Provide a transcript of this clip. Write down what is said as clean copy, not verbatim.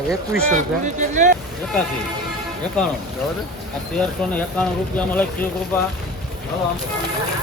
21 રૂપિયા. 81, 91. આ 1391 રૂપિયામાં લખ્યું કૃપા.